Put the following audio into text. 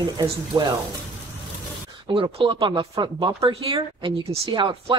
As well. I'm going to pull up on the front bumper here, and you can see how it